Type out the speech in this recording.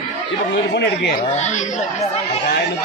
Deepak, phone എടുക്കേ.